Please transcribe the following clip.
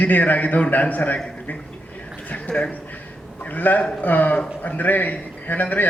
Engineer ಆಗಿದ್ದು dancer ಆಗಿದ್ದೀನಿ. ಎಲ್ಲ ಅಂದರೆ ಏನಂದರೆ.